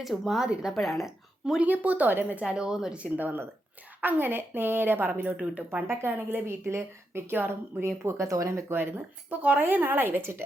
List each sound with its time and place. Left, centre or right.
0.0 s speech: centre
0.4 s speech: centre
0.7 s speech: centre
1.6 s speech: right
2.4 s speech: centre
3.0 s speech: right
5.4 s speech: right
6.1 s a woman's voice: right
9.3 s speech: right